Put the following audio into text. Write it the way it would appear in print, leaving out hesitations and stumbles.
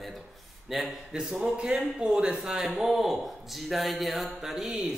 ねと。ね、でその憲法でさえも時代であったり、